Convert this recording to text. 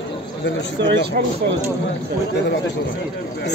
شحال وصل؟